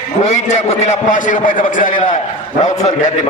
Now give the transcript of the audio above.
मोहितच्या कुस्तीला 500 रुपयाचं बक्षीस आलेला आहे. राऊत सर, घ्या ते.